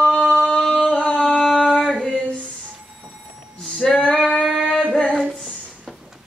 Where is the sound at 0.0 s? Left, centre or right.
Left.